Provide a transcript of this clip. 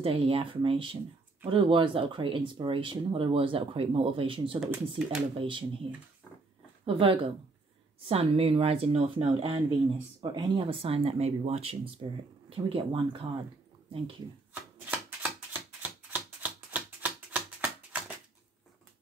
Daily affirmation. What are the words that will create inspiration? What are the words that will create motivation so that we can see elevation here? For Virgo, Sun, Moon, Rising, North Node, and Venus, or any other sign that may be watching, Spirit. Can we get one card? Thank you.